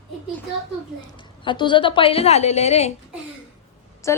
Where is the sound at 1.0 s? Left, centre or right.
Centre.